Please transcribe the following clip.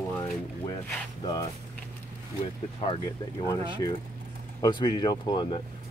Line with the target that you want to shoot. Oh, sweetie, don't pull on that.